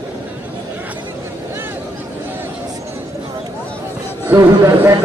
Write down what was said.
सुविधा।